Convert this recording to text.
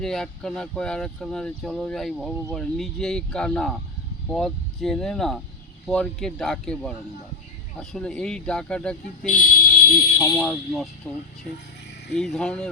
যে এক কানা কয় আর এক কানারে চলো যাই ভব পারে, নিজেই কানা পথ চেনে না, পরকে ডাকে বারংবার। আসলে এই ডাকাডাকিতেই এই সমাজ নষ্ট হচ্ছে। এই ধরনের।